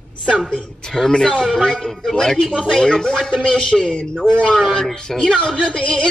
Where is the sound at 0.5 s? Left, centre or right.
Centre.